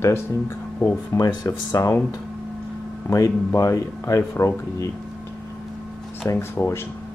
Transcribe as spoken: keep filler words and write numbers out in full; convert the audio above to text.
Testing of massive sound made by iFrogz. Thanks for watching.